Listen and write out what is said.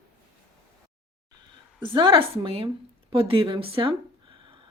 Зараз ми подивимося.